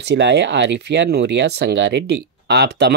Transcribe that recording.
सिलसिला आरिफिया नूरिया संगारेड्डी। आप तमाम।